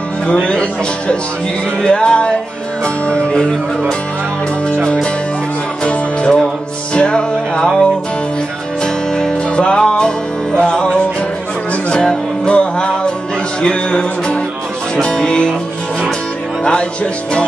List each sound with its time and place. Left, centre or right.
0.5 s speech: left
5.9 s music: left
12.4 s music: left
13.6 s a sound: left
15.0 s music: left
16.6 s music: left